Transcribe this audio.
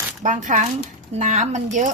บางครั้งน้ำมันเยอะ